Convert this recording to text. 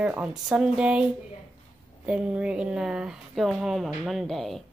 On Sunday. Then we're gonna go home on Monday.